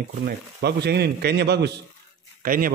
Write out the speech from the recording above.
Crew neck. Bagus yang ini, kainnya bagus. Kainnya.